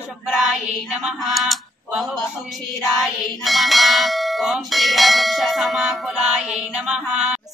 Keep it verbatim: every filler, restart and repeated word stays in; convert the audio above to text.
శుభ్రాయై నమః. ఓం బహుక్షీరాయై నమః. ఓం క్షీరవృక్ష సమాకులాయై నమః.